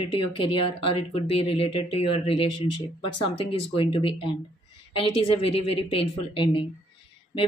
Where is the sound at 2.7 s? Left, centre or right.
Left.